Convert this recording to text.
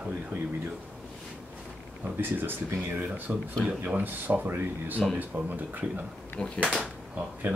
Hold your video. Oh, this is the sleeping area. So your one solved already. You solve this problem, the crate now. Okay. Oh, can.